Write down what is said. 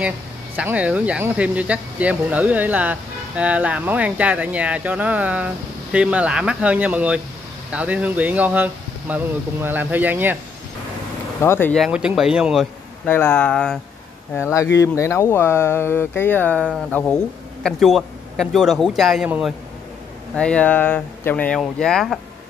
Sẵn thì hướng dẫn thêm cho chắc chị em phụ nữ để là làm món ăn chay tại nhà cho nó thêm lạ mắt hơn nha mọi người, tạo thêm hương vị ngon hơn. Mời mọi người cùng làm theo Giang nha. Đó thì Giang có chuẩn bị nha mọi người. Đây là la ghim để nấu cái đậu hũ canh chua đậu hũ chay nha mọi người. Đây chèo nèo, giá.